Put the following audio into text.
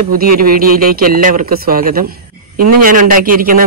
പുതിയൊരു വീഡിയോയിലേക്ക് എല്ലാവർക്കും സ്വാഗതം. ഇന്ന് ഞാൻ ഉണ്ടാക്കിയിരിക്കുന്ന